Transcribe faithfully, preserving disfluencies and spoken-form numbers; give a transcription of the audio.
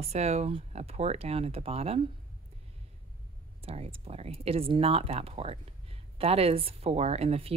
Also a port down at the bottom. Sorry, it's blurry. It is not that port. That is for in the future.